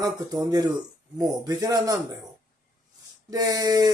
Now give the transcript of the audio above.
く飛んでる、もうベテランなんだよ。で、